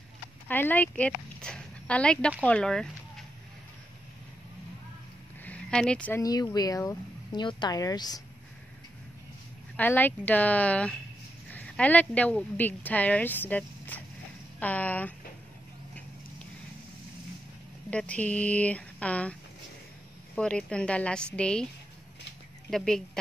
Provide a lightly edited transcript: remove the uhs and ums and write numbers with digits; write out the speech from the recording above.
I like it. I like the color. And it's a new wheel, new tires. I like the big tires that he put it on the last day. The big